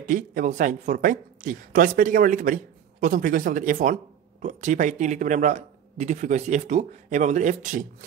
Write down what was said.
টি এবং সাইন 4 পাই টি। টুয়াইস পাই টিকে আমরা লিখতে পারি প্রথম ফ্রিকোয়েন্সি আমাদের F1, 3 পাই টি লিখতে পারি আমরা দ্বিতীয় ফ্রিকোয়েন্সি F2 এবং আমাদের F3।